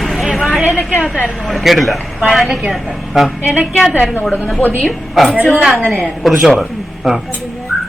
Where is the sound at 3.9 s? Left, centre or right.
Left.